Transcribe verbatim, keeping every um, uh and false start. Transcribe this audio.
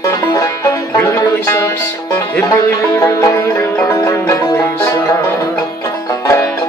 Really, really sucks. It really, really, really, really, really, really, really, really sucks.